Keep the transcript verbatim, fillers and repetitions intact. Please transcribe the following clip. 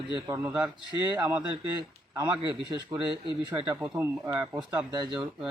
যে কর্ণধার, সে আমাদেরকে আমাকে বিশেষ করে এই বিষয়টা প্রথম আহ, প্রস্তাব দেয় যে।